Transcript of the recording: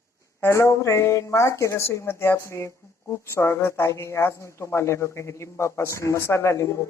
Hello friend, मा की रसोईमध्ये आपले खूप खूप स्वागत आहे. आज मी तुम्हाला हे लिंबापासून मसाला लिंबू.